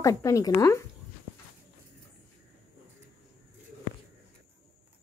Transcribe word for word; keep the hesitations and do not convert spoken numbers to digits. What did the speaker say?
Cut பண்ணிக்கணும்.